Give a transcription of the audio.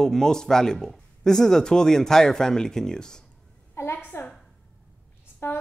Most valuable. This is a tool the entire family can use. Alexa, spell.